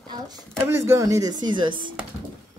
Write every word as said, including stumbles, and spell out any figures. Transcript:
Ouch. Everybody's gonna need the scissors.